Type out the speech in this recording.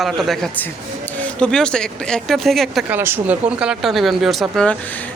কালারটা দেখাচ্ছি। তো ভিউয়ার্স, একটা থেকে একটা কালার সুন্দর। কোন কালারটা নেবেন ভিউয়ার্স আপনারা?